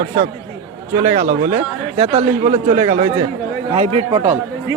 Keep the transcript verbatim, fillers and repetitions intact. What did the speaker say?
দর্শক চলে গেল বলে তেতাল্লিশ বলে চলে গেল। এই যে হাইব্রিড পটল।